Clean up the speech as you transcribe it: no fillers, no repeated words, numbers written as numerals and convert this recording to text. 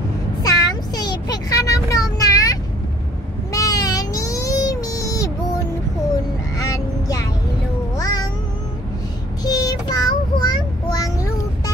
3 4เพลงข้าวน้ำนมนะ แม่นี้มีบุญคุณอันใหญ่หลวง ที่เฝ้าห่วงห่วงลูกแต่